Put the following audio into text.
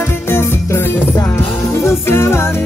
Es otra cosa. No se van.